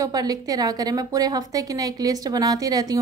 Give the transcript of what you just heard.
ऊपर लिखते रहा करें। मैं पूरे हफ्ते की ना एक लिस्ट बनाती रहती हूँ।